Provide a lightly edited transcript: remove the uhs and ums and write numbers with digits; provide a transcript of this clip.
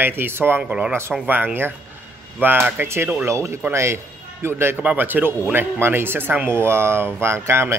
Này thì xoong của nó là xoong vàng nhá. Và cái chế độ nấu thì con này, ví dụ đây các bác vào chế độ ủ này, màn hình sẽ sang màu vàng cam này.